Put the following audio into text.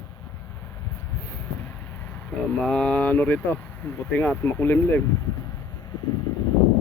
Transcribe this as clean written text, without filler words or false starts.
Maano rito, buti nga at makulimlim.